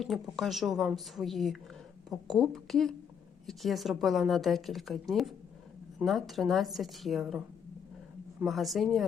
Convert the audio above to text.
Сьогодні покажу вам свої покупки, які я зробила на декілька днів на 13 євро в магазині.